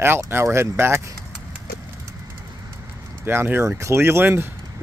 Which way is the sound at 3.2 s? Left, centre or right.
Right.